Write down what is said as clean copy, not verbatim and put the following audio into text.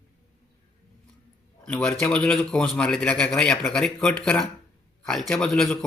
आणि वरच्या बाजूला जो कंस मारला त्याला काय करा, या प्रकारे कट करा. खालच्या बाजूला जो